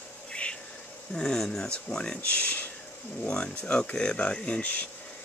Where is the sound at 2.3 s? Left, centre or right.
Left.